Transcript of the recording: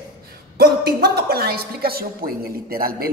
Continuando con la explicación, pues en el literal B.